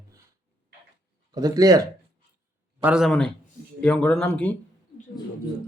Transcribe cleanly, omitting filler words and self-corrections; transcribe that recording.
কথা ক্লিয়ার? পারা যাবে না। এই অঙ্কটার নাম কি?